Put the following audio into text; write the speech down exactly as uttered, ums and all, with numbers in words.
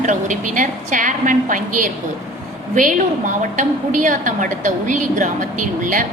உறுப்பினர் சேர்மன் பங்கேற்பு. வேலூர் மாவட்டம் குடியாத்தம் அடுத்த உள்ளி கிராமத்தில் உள்ள.